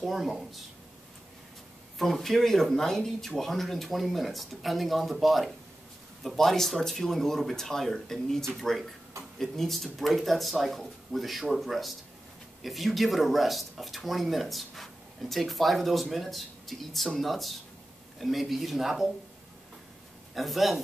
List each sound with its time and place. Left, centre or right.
0.0 s speech: centre
2.0 s speech: centre
20.3 s speech: centre